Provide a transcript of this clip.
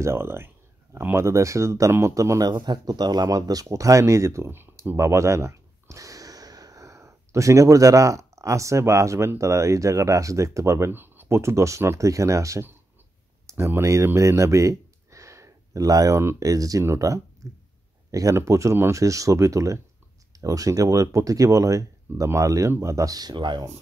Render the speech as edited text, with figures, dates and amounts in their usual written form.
যাওয়া যায়। আমাদের দেশে যদি তার মতো মানে নেতা থাকতো তাহলে আমাদের দেশ কোথায় নিয়ে যেত ভাবা যায় না। তো সিঙ্গাপুর যারা আসে বা আসবেন তারা এই জায়গাটা আসে দেখতে পারবেন। প্রচুর দর্শনার্থী এখানে আসে। মানে এই মেরিনা বে লায়ন এই যে চিহ্নটা, এখানে প্রচুর মানুষের ছবি তোলে এবং সিঙ্গাপুরের প্রতীকী বলা হয় the Merlion বা the lion.